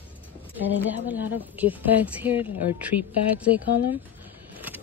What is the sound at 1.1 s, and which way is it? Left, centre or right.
Speech, centre.